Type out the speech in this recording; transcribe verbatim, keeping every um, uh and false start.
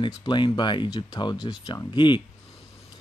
Explained by Egyptologist John Gee.